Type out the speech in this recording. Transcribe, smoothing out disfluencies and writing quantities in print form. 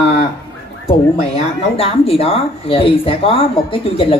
Phụ mẹ nấu đám gì đó. Thì sẽ có một cái chương trình là.